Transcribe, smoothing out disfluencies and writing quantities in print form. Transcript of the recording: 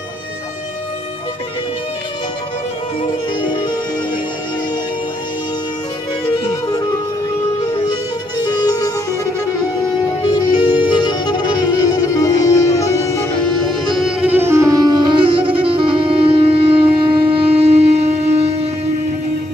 (no speech)